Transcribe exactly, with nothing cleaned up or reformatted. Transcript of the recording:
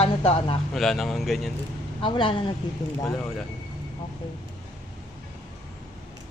Ano to, anak? Wala na nga ganyan din. Ah, wala na nagtitinda? Wala, wala. Okay.